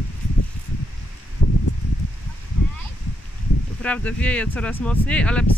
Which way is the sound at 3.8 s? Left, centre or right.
Centre.